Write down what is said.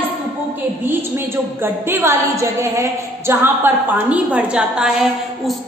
स्तूपों के बीच में जो गड्ढे वाली जगह है जहां पर पानी भर जाता है, उस